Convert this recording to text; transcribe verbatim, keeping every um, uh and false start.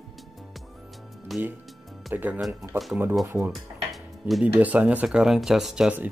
di tegangan empat koma dua volt. Jadi biasanya sekarang cas-cas.